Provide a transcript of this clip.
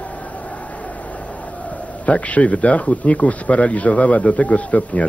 Ta krzywda hutników sparaliżowała do tego stopnia,